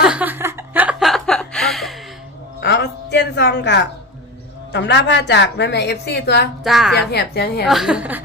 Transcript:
เอาเจียนซองกะ อำลาผ้าจากแม่แม่ FC ตัว จ้า เสียงแหบเสียงแหบอยู่